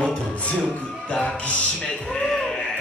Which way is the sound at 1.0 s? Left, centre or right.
Left.